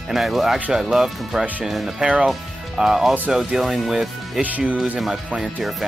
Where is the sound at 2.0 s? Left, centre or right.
Right.